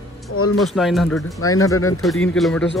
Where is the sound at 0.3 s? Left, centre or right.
Left.